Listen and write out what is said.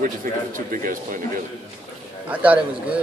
What'd you think of the two big guys playing together? I thought it was good.